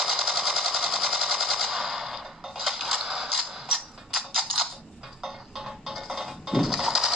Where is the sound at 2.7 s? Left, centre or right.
Centre.